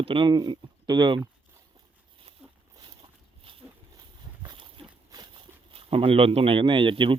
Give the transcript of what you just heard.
ตัวนั้นตัวเดิม มันหล่นตรงไหนกันแน่อยากจะรู้